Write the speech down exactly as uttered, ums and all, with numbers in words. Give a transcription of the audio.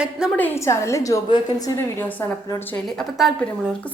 നമ്മുടെ ഈ ചാനലിൽ ജോബ് വേക്കൻസിയുടെ വീഡിയോസാണ് അപ്ലോഡ് ചെയ്യല്. അപ്പോൾ താല്പര്യമുള്ളവർക്ക്.